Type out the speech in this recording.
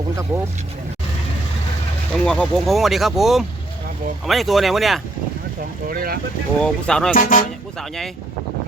อบคุณครับผม ต้องงัวพ่อผมสวัสดีครับผม ครับผม เอามาจากตัวเนี่ยวันเนี้ย สองตัวเลยละ โอ้ผู้สาวน้อยผู้สาวใหญ่